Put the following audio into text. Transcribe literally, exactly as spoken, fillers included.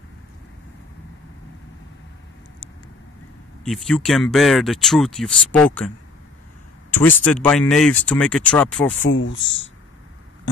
If you can bear the truth you've spoken, twisted by knaves to make a trap for fools.